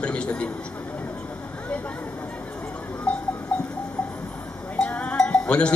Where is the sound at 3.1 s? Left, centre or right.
Centre.